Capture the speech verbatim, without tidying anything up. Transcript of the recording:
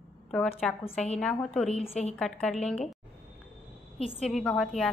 तो अगर चाकू सही ना हो तो रील से ही कट कर लेंगे, इससे भी बहुत ही।